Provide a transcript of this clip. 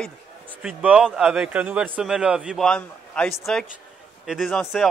Splitboard avec la nouvelle semelle Vibram Ice Trek et des inserts